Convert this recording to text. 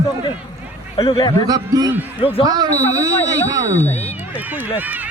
เอาลูกแรก ดูครับยิง ลูกสอง เข้าหรือไม่เข้า คุยเลย